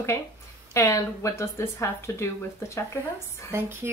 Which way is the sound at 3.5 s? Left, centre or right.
Right.